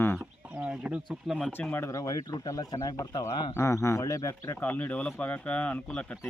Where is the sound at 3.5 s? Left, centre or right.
Left.